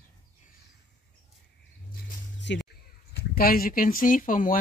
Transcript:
See, guys, you can see from one